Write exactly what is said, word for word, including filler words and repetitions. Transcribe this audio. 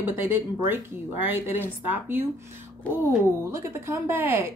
But they didn't break you, all right? They didn't stop you. Ooh, look at the comeback.